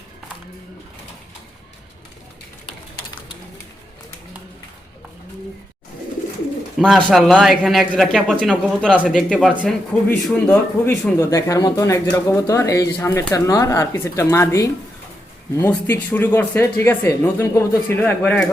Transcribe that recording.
মাশাআল্লাহ, এখানে একজোড়া ক্যাপাচিনো কবুতর আছে, দেখতে পাচ্ছেন, খুবই সুন্দর, খুবই সুন্দর দেখার মতন একজোড়া কবুতর। এই সামনেরটা নর আর পিছেরটা মাদি, মস্তিক শুরু করছে, ঠিক আছে। নতুন কবুতর ছিল একবারে।